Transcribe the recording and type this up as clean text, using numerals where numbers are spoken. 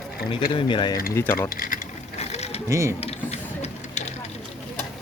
ตรงนี้ก็จะไม่มีอะไร มีที่จอดรถ นี่